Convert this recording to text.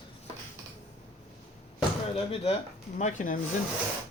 Şöyle bir de makinemizin